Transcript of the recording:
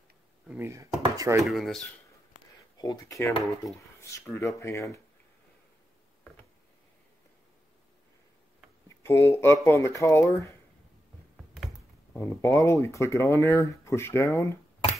Let me try doing this. Hold the camera with the screwed up hand. Pull up on the collar on the bottle, you click it on there, push down.